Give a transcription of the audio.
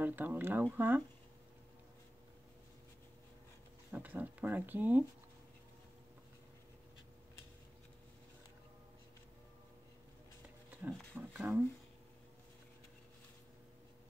Cortamos la aguja, la pasamos por aquí, por acá.